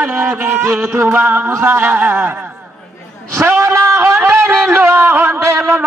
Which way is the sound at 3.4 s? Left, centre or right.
Right.